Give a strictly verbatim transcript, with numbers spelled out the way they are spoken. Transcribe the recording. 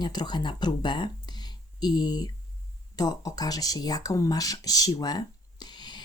Trochę na próbę i to okaże się, jaką masz siłę.